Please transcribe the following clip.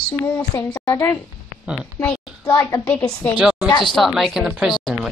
Small things. I don't make like the biggest things. Do you want me to start making the prison?